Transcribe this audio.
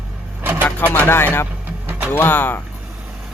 ทักเข้ามาได้นะครับ หรือว่า